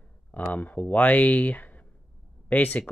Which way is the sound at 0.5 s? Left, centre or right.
Left.